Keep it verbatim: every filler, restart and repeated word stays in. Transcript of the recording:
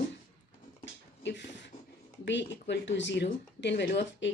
If b equal to zero, then value of a.